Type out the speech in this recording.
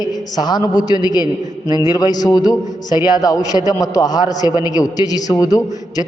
ಸಹಾನುಭೂತಿಯೊಂದಿಗೆ ನಿರ್ವಹಿಸುವುದು, ಸರಿಯಾದ ಔಷಧ ಮತ್ತು ಆಹಾರ ಸೇವನೆಗೆ ಉತ್ತೇಜಿಸುವುದು.